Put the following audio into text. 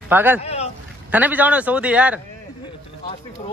पागल तने भी जाना सऊदी यार।